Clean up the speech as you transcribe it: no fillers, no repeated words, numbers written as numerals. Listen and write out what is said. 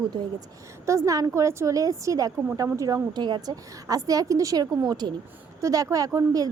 ভূত হয়ে গেছে। তো স্নান করে চলে এসেছি, দেখো মোটামুটি রং উঠে গেছে, আস্তে আর কিন্তু সেরকম ওঠেনি। তো দেখো এখন।